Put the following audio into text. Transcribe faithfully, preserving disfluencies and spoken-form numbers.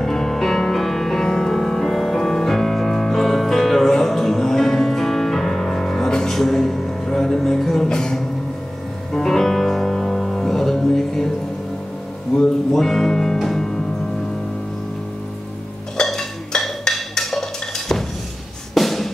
Gotta take her out tonight. Gotta try, try to make her laugh. Gotta make it worthwhile.